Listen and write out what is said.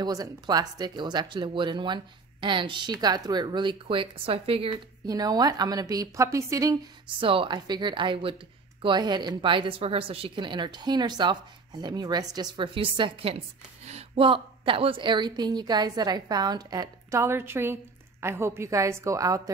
It wasn't plastic. It was actually a wooden one. And she got through it really quick. So I figured, you know what? I'm going to be puppy sitting. So I figured I would go ahead and buy this for her so she can entertain herself and let me rest just for a few seconds. Well, that was everything, you guys, that I found at Dollar Tree. I hope you guys go out there.